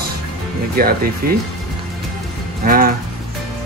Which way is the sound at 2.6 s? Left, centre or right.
Right.